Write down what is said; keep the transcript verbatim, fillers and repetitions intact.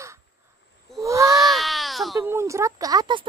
Wah, sampai muncrat ke atas.